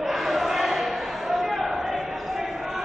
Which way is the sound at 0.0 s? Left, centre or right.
Centre.